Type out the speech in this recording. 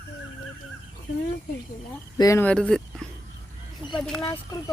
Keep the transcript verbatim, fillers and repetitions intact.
Van வருது. பார்த்தீங்கன்னா school.